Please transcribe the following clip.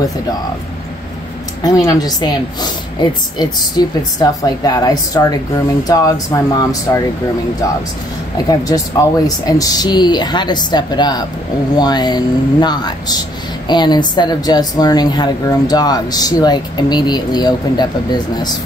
With a dog. I mean, I'm just saying, it's stupid stuff like that. I started grooming dogs. My mom started grooming dogs. Like, I've just always, and she had to step it up one notch. And instead of just learning how to groom dogs, she like immediately opened up a business.